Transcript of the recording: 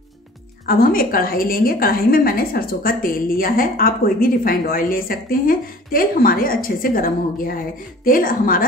अब हम एक कढ़ाई लेंगे। कढ़ाई में मैंने सरसों का तेल लिया है, आप कोई भी रिफाइंड ऑयल ले सकते हैं। तेल हमारे अच्छे से गर्म हो गया है। तेल हमारा